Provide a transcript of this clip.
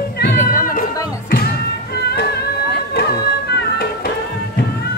गेलेग्रा मोनसे बायनोसै।